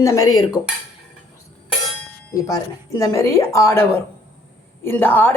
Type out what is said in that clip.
இந்த மாதிரி இருக்கும். இங்கே பாருங்கள், இந்த மாதிரி ஆடை வரும். இந்த ஆடை.